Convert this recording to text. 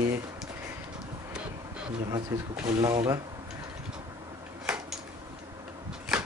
ये यहाँ से इसको खोलना होगा।